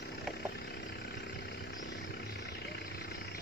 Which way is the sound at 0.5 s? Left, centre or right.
Left.